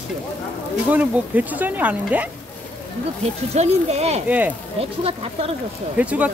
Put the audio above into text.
이거는 뭐 배추전이 아닌데? 이거 배추전인데 예. 배추가 다 떨어졌어. 배추가.